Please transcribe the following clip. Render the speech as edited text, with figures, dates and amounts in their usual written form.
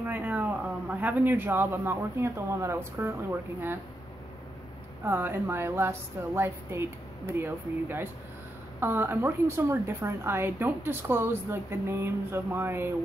Right now, I have a new job. I'm not working at the one that I was currently working at in my last life date video for you guys. I'm working somewhere different. I don't disclose like the names of my